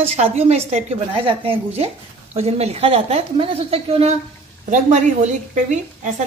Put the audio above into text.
शादियों में इस टाइप के बनाए जाते हैं गूजे और जिनमें लिखा जाता है, तो मैंने सोचा क्यों ना रंगमारी होली पे भी ऐसा।